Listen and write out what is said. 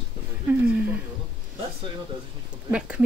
Hm. Oder? Das ist ja einer, der sich nicht verdreht. បែបគ្